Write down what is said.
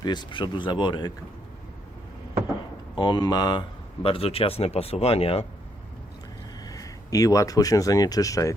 Tu jest z przodu zaworek. On ma bardzo ciasne pasowania i łatwo się zanieczyszcza.